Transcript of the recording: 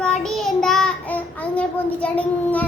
വടി എന്താ അങ്ങനെ പൊന്തിച്ചാണ്ട് ഇങ്ങനെ.